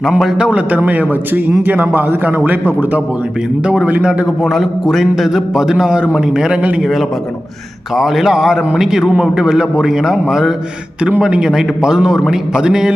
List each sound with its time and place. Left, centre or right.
0.3 s a man's voice: centre
0.7 s a man's voice: right
4.4 s a man's voice: centre
7.9 s a man's voice: centre